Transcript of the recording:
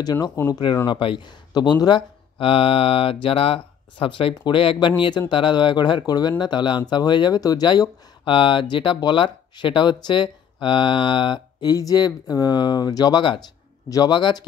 জন্য অনুপ্রেরণা পাই। তো বন্ধুরা, যারা সাবস্ক্রাইব করে একবার নিয়েছেন তারা দয়া করে আর করবেন না, তাহলে আনসাব হয়ে যাবে। তো যাই হোক, যেটা বলার সেটা হচ্ছে এই যে জবা গাছ।